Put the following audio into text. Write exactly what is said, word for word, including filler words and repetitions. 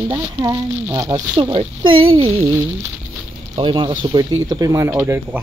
Dahan, mga ka-Super T. Okay mga ka-Super T, ito po yung mga na-order ko.